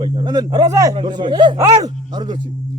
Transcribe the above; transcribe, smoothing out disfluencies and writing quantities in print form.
আরো আছে? আর আরো ধরছি।